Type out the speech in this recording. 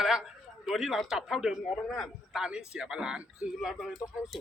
แล้ว โดยที่เราจับเท่าเดิมงอไปข้างหน้าตานี้เสีย balance คือเราเลยต้องเข้าสู่